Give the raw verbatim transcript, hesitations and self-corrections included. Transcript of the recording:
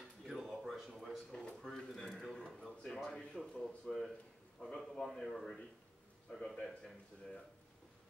Get all the operational works all approved and then builder or developer comes See, my in. initial thoughts were, I've got the one there already, I've got that tenanted out.